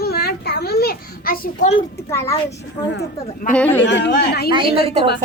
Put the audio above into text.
ಮಾಡ್ತಾ ಮಮ್ಮಿ, ಆ ಶಿಕೊಂಡ್ಬಿಡ್ತು, ಕಾಲ ಶಿಕೊಂಡ್ತಿರ್ತದ. ನಾಯಿ ಮರಿ.